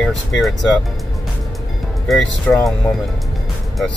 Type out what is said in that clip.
Her spirits up. Very strong woman. A